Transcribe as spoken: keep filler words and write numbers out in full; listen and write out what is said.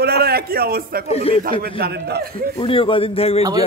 ওনারও একই অবস্থা, কতদিন থাকবেন জানেন না। উনিও কদিন থাকবেন।